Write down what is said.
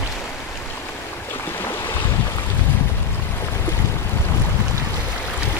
(no speech)